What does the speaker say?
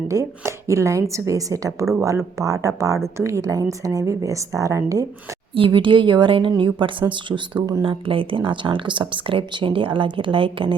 ఈ లైన్స్ వేసేటప్పుడు వాళ్ళు పాట పాడుతూ ఈ లైన్స్ అనేవి వేస్తారండి. ఈ వీడియో ఎవరైనా న్యూ పర్సన్స్ చూస్తూ ఉన్నట్లయితే నా ఛానల్కు సబ్స్క్రైబ్ చేయండి, అలాగే లైక్ అనేది.